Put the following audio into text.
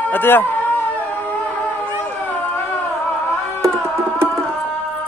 Ate ya.